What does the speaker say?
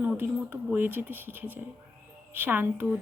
নদীর মতো বয়ে যেতে শিখে যায়, শান্ত।